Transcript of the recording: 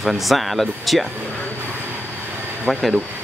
Phần dạ là đục chẹn, vách là đục.